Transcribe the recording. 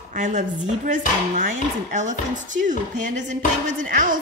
I love zebras and lions and elephants too, pandas and penguins and owls.